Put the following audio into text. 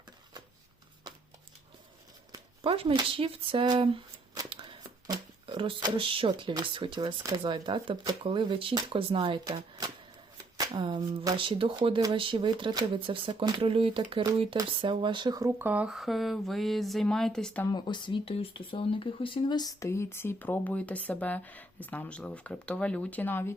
Паж мечів — це розчотливість, хотіла сказати, да? Тобто, коли ви чітко знаєте ваші доходи, ваші витрати, ви це все контролюєте, керуєте, все у ваших руках, ви займаєтесь там освітою стосовно якихось інвестицій, пробуєте себе, не знаю, можливо, в криптовалюті навіть.